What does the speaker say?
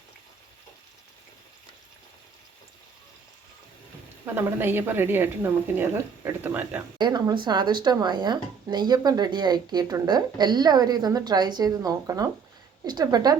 അപ്പോൾ നമ്മുടെ നെയ്യപ്പം റെഡി ആയിട്ട് നമുക്കിനി അത് എടുത്തു മാറ്റാം. നമ്മൾ സ്വാദിഷ്ടമായ നെയ്യപ്പം റെഡിയാക്കിയിട്ടുണ്ട്. എല്ലാവരും ഇതൊന്ന് ട്രൈ ചെയ്ത് നോക്കണം. ഇഷ്ടപ്പെട്ടാൽ